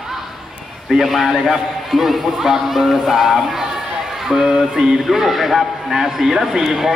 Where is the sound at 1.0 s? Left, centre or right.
Centre.